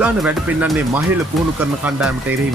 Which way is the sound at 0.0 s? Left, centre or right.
Centre.